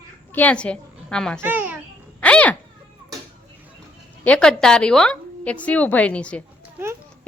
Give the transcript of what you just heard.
ક્યાં છે? આમાં છે. અહીંયા એક જ તારી હો, એક શિવભાઈની છે.